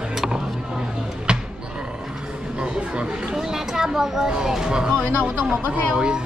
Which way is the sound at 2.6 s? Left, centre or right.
Right.